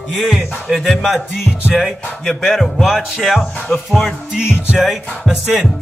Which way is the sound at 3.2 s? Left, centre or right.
Centre.